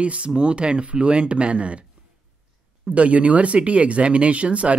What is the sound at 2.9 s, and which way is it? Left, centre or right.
Speech, right.